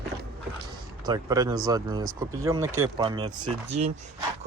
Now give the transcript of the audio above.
Так, передні, задні склопідйомники, пам'ять сидінь.